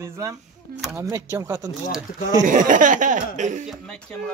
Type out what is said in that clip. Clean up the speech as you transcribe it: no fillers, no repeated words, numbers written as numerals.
Sana mehkem xatın tushdi. Mahkam.